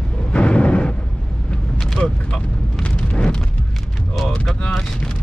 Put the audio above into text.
我靠！哦，刚刚。